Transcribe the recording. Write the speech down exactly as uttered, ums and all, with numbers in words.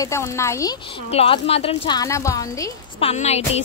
అయితే ఉన్నాయి. క్లాత్ మాత్రం చాలా బాగుంది. Spun nighties.